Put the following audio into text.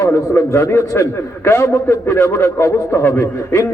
আলাইহি ওয়াসাল্লাম জানিয়েছেন, কিয়ামতের দিন এমন এক অবস্থা হবে।